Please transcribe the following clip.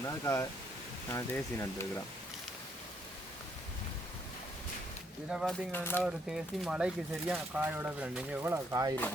அதுக்காக நான் தேசி நட்டுருக்கிறோம். இதை பார்த்தீங்கன்னா ஒரு தேசி மலைக்கு சரியாக காயோட ஃப்ரெண்டு. எவ்வளோ காய் இருக்கு.